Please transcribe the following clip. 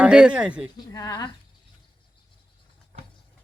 નહીં અહીંથી. હા.